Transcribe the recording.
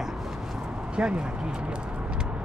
¿Qué harían aquí, tío?